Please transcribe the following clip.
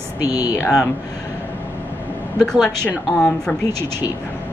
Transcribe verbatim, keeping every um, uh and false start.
The, um, the collection um, from Peachy Cheap.